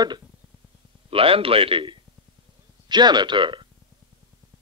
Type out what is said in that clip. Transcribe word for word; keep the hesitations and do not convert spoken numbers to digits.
Landlady. Janitor.